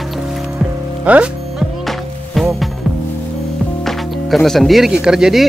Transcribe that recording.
Hah? Oh. Karena sendiri ki kerja di?